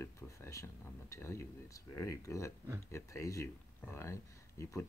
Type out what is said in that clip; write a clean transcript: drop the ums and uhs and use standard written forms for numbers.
Profession. I'm gonna tell you, it's very good. It pays you. All right. You put